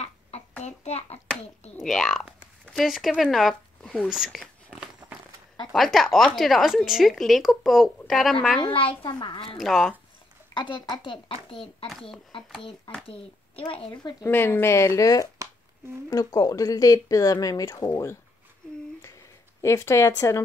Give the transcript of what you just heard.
Og den der og den der. Ja, det skal vi nok huske. Hold da op, det er da også en tyk Lego-bog. Der er der mange. Der ikke så meget. Nå. Og den, og den, og den, og den, og den, og den. Det var alle på den. Men Malle, nu går det lidt bedre med mit hoved. Efter jeg har taget nogle